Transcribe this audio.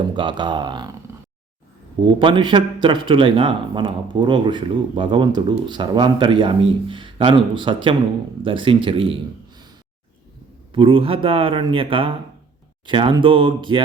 కాక. ఉపనిషద్ద్రష్టులైన మన పూర్వ ఋషులు భగవంతుడు సర్వాంతర్యామి అను సత్యమును దర్శించిరి. బృహదారణ్యక, చాందోగ్య.